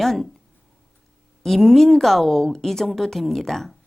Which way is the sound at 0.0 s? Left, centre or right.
Centre.